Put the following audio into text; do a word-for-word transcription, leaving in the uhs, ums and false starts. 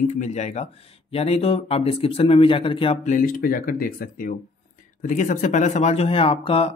Link मिल जाएगा, या नहीं तो आप डिस्क्रिप्शन में भी जाकर के आप प्लेलिस्ट पे जाकर देख सकते हो। तो देखिए, सबसे पहला सवाल जो है आपका।